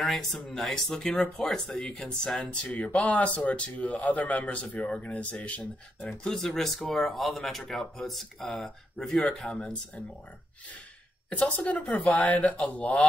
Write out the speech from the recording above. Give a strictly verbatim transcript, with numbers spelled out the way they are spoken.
Generate some nice looking reports that you can send to your boss or to other members of your organization that includes the risk score, all the metric outputs, uh, reviewer comments, and more. It's also gonna provide a lot.